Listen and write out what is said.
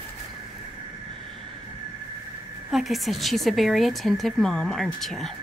Like I said, she's a very attentive mom, aren't you?